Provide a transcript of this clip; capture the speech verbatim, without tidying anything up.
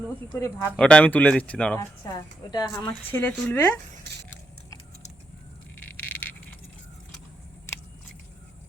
কি করে ভাব। ওটা আমি তুলে দিচ্ছি, দাঁড়াও। আচ্ছা, ওটা আমার ছেলে তুলবে।